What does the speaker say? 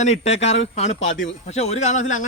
തന്നെ ഇട്ടേക്കാറ് ആണ് പതിവ്. പക്ഷെ ഒരു കാരണവശാലും അങ്ങനെ.